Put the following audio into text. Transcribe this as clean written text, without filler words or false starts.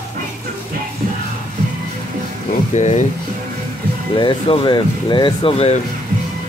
אוקיי. לסובב, לסובב.